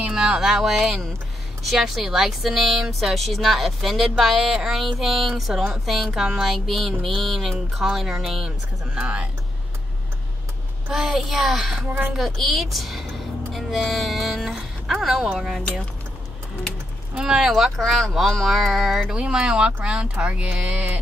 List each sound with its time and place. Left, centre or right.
0.0 s a sound: centre
0.5 s speech: centre
8.5 s speech: centre
10.9 s speech: centre
17.1 s speech: centre
17.7 s speech: centre